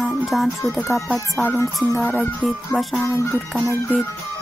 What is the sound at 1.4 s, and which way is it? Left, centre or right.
Music, left.